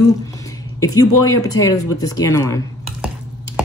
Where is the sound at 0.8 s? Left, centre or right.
Centre.